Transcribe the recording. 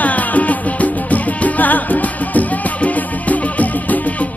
(no speech)